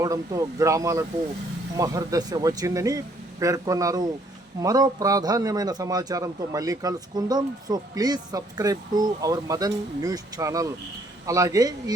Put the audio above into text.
అవడంతో గ్రామాలకు మహర్దశ వచ్చిందని పేర్కొన్నారు. మరో ప్రాధాన్యమైన సమాచారంతో మళ్ళీ కలుసుకుందాం. So please subscribe to our Madan news channel. అలాగే ఈ